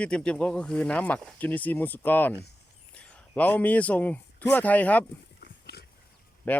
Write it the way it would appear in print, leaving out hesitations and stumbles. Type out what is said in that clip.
ชื่อเต็มๆก็คือน้ำหมักจุลินทรีย์มูลสุกร เรามีส่งทั่วไทยครับ แบบ